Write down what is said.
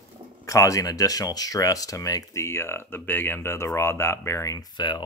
causing additional stress to make the big end of the rod, that bearing, fail.